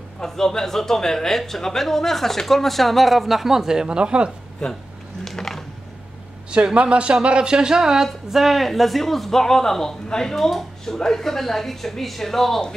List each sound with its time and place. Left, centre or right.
0.2 s speech: centre
4.0 s a man's voice: right
5.2 s a sound: centre
6.5 s a man's voice: right; by 12.6 s centre